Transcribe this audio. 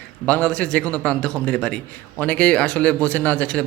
বাংলাদেশের যে কোনো প্রান্তে হোম ডেলিভারি। অনেকেই আসলে বোঝেন না যে আসলে।